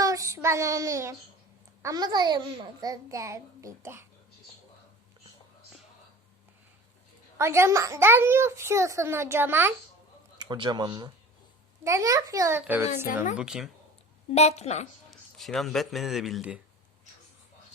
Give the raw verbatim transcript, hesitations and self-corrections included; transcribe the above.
Hoş ben onuyum. Ama dayanmadı der bir de. O zaman ne yapıyorsun o zaman? Kocaman mı? Ne yapıyorsun o Evet Sinan, zaman? bu kim? Batman. Sinan Batman'i de bildi.